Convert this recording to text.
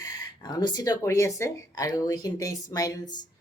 অনুষ্ঠিত কৰি আছে আৰু এইখিনিতে স্মাইলছ।